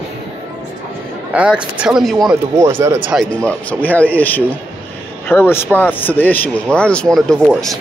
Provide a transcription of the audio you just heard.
Tell him you want a divorce, that'll tighten him up. So we had an issue. Her response to the issue was, well, I just want a divorce.